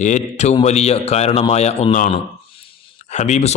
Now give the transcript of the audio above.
ഏറ്റവും വലിയ കാരണമായ ഒന്നാണ്. ഹബീബ്.